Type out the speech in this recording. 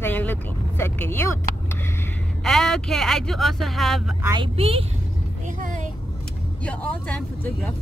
And you're looking so cute. Okay, I do also have IB. Say hi. Your all-time photographer.